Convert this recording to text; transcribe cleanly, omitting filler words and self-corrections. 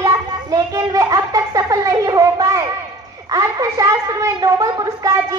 लेकिन वे अब तक सफल नहीं हो पाए। अर्थशास्त्र में नोबेल पुरस्कार।